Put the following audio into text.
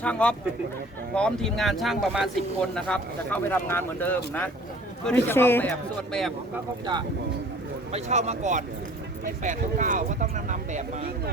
ช่างออฟ พร้อมทีมงานช่างประมาณ 10 คนนะครับ จะเข้าไปทำงานเหมือนเดิมนะเพื่อที่จะเข้าแบบส่วนแบบก็คงจะ ไปเช่ามาก่อน ไม่8ก็9ก็ต้องนำแบบมา